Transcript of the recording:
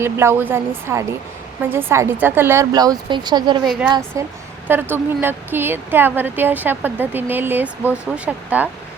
Blouse आणि साडी, म्हणजे साडीचा कलर ब्लाऊजपेक्षा जर वेगळा असेल तर तुम्ही नक्की त्यावरती अशा पद्धतीने लेस बसवू शकता.